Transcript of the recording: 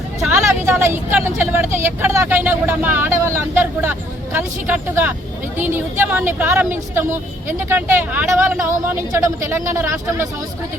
చాలా విధాల ఇక్కడ నుంచి పడితే ఎక్కడ దాకైనా కూడా మా ఆడవాళ్ళందరూ కూడా కలిసికట్టుగా దీని ఉద్యమాన్ని ప్రారంభించుతాము. ఎందుకంటే ఆడవాళ్ళను అవమానించడం తెలంగాణ రాష్ట్రంలో సంస్కృతి.